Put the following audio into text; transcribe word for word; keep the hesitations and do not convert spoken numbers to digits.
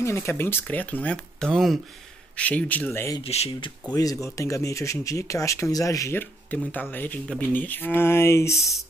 Né, que é bem discreto, não é tão cheio de L E D, cheio de coisa, igual tem gabinete hoje em dia, que eu acho que é um exagero ter muita L E D em gabinete. Mas